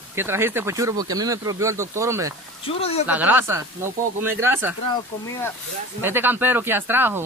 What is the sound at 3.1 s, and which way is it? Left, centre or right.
Speech, centre.